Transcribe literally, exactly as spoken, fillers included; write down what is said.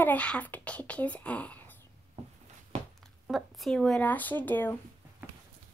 I have to kick his ass. Let's see what I should do.